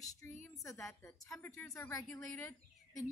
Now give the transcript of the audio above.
Stream so that the temperatures are regulated, then